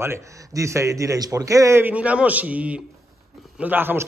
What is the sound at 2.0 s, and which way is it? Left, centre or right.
Speech, right.